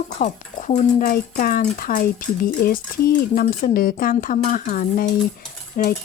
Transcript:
ขอบคุณรายการไทย PBS ที่นำเสนอการทำอาหารในราย